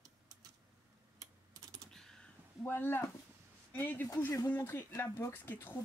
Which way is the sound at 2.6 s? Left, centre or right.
Left.